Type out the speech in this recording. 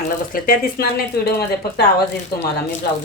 चांगलं बसलं. त्या दिसणार नाहीत व्हिडिओमध्ये, फक्त आवाज येईल तुम्हाला. मी ब्लाऊज.